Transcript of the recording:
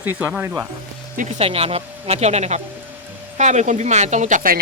สีสวยมากเลยด้วยนี่คือไทรงามครับ มาเที่ยวได้นะครับ ถ้าเป็นคนพิมายต้องรู้จักไทรงาม